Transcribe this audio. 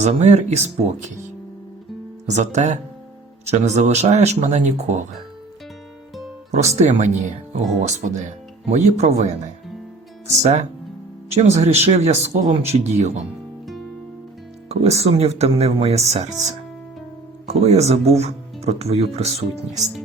За мир і спокій, за те, що не залишаєш мене ніколи. Прости мені, Господи, мої провини, все, чим згрішив я словом чи ділом, коли сумнів темнив моє серце, коли я забув про Твою присутність.